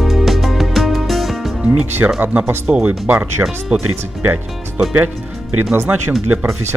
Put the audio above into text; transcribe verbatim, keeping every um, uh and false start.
Миксер однопостовый Barcher сто тридцать пять сто пять предназначен для профессиональных.